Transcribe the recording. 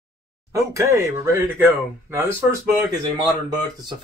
Okay, we're ready to go. Now this first book is a modern book. It's a